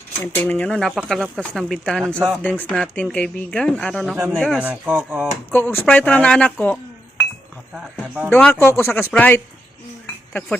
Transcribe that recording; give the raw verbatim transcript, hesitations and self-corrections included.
Yan, tingnan nyo, no, napakalakas ng bintahan ng soft drinks natin, kaibigan. Araw ng undas. Usap na ka ng Coke o Coke ug Sprite ra na anak ko. Maka, Duha Coke usa ka Sprite. Tag.